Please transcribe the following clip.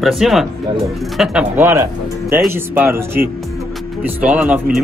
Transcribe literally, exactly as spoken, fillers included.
Pra cima? Valeu. Bora! dez disparos de pistola nove milímetros.